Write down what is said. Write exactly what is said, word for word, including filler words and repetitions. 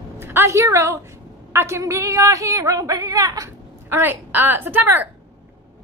A hero. I can be your hero, baby. All right, uh, September.